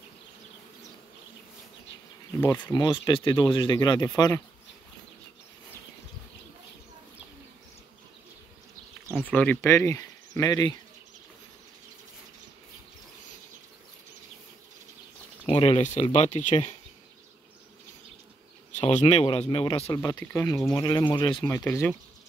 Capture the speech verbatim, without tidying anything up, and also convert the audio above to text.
Zbor frumos, peste douăzeci de grade afară. Am florit perii, merii, murele sălbatice sau zmeura, zmeura sălbatică, nu murele, murele sunt mai târziu.